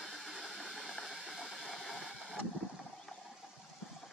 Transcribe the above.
(no speech)